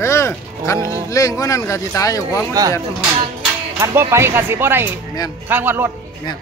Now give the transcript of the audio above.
เออ คันเร่งกว่านั้นก็สิตายอยู่ ของมันแดดมันฮ้อน คันบ่ไปก็สิบ่ได้ แม่น ค่างวดรถ แม่น